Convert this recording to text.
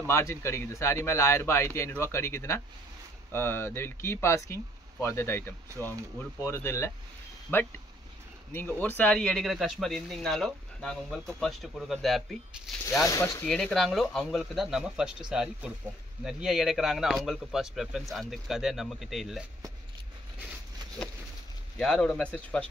Margin கிடைக்குது. Sorry மேலே 1000 ரூபாய், 1500 ரூபா கிடைக்குதுன்னா they will keep asking for that item. So அவங்க ஒரு போகிறது இல்லை. பட் நீங்கள் ஒரு சாரி எடுக்கிற கஸ்டமர் இருந்தீங்கனாலும் நாங்கள் உங்களுக்கு ஃபஸ்ட்டு கொடுக்குறது ஹாப்பி. யார் ஃபஸ்ட் எடுக்கிறாங்களோ அவங்களுக்கு தான் நம்ம ஃபஸ்ட்டு சாரி கொடுப்போம். நிறைய எடுக்கிறாங்கன்னா அவங்களுக்கு ஃபர்ஸ்ட் ப்ரிஃபரன்ஸ், அந்த கதை நம்மக்கிட்டே இல்லை. ஸோ யாரோட மெசேஜ் ஃபஸ்ட்?